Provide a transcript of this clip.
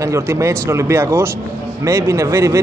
And your teammates in Olympiacos, maybe in a very, very